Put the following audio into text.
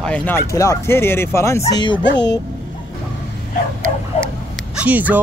هاي هنا الكلاب تيريري فرنسي وبو شيزو.